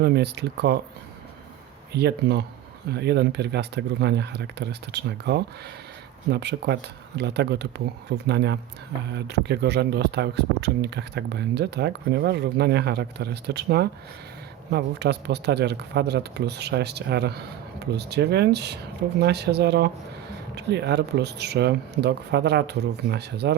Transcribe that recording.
Mieć tylko jeden pierwiastek równania charakterystycznego. Na przykład dla tego typu równania drugiego rzędu o stałych współczynnikach tak będzie, tak? Ponieważ równanie charakterystyczne ma wówczas postać r kwadrat plus 6r plus 9 równa się 0, czyli r plus 3 do kwadratu równa się 0.